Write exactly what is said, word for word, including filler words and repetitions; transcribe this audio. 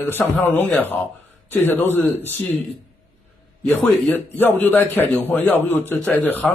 那个尚长荣也好，这些都是戏，也会也要不就在天津混，要不就在在这行。